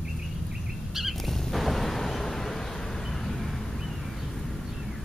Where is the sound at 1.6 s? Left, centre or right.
Centre.